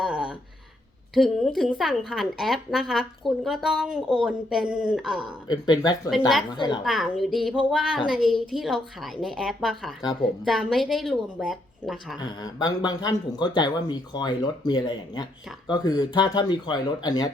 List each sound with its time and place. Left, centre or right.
0.0 s a sound: centre
1.1 s a woman's voice: centre
5.5 s speech: centre
6.8 s a woman's voice: centre
12.2 s speech: centre